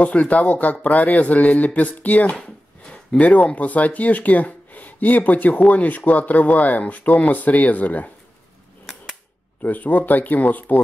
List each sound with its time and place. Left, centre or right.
0.0 s speech: left
9.6 s speech: left